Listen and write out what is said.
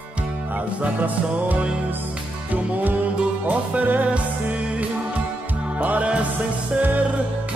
As atrações que o mundo oferece parecem ser.